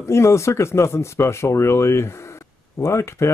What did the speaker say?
You know, the circuit's nothing special really. A lot of